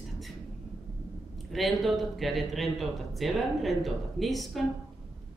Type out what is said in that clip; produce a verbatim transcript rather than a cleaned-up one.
Rentoutat kädet, rentoutat selän, rentoutat niskan.